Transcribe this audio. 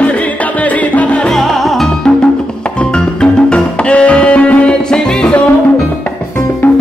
Perita, perita, perita. Chinito.